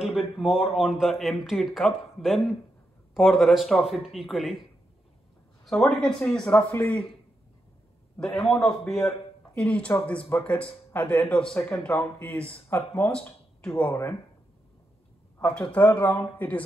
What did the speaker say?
Little bit more on the emptied cup, then pour the rest of it equally. So what you can see is roughly the amount of beer in each of these buckets at the end of second round is at most 2 over n. After third round, it is